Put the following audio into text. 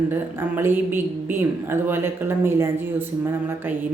നമ്മൾ ഈ big beam അതുപോലെയൊക്കെയുള്ള മൈലാഞ്ചി യൂസ് ചെയ്യുമ്പോൾ നമ്മളെ കയ്യിന്.